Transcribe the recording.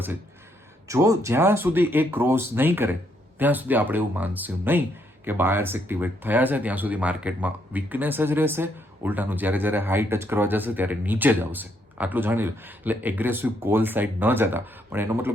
જો જ્યાં સુધી એ ક્રોસ નહીં કરે ત્યાં સુધી આપણે એવું માનશું નહીં કે બાયર્સ એક્ટિવેટ થયા છે. ત્યાં સુધી માર્કેટમાં વીકનેસ જ રહેશે. ઉલટાનું જ્યારે જ્યારે હાઈ ટચ કરવા જશે ત્યારે નીચે જ આવશે. આટલું જાણી લો. એટલે aggressive call side ન જતા, પણ એનો મતલબ.